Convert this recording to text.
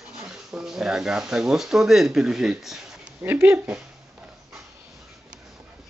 É, a gata gostou dele, pelo jeito. E Pipo?